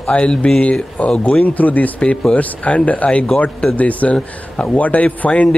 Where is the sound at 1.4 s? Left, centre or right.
Left.